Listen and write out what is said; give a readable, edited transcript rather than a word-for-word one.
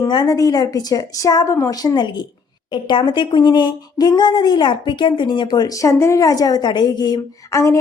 ഗംഗാനദിയിൽ അർപ്പിച്ച് ശാപമോക്ഷം നൽകി. എട്ടാമത്തെ കുഞ്ഞിനെ ഗംഗാനദിയിൽ അർപ്പിക്കാൻ തുനിഞ്ഞപ്പോൾ ശന്തനു രാജാവ് തടയുകയും അങ്ങനെ.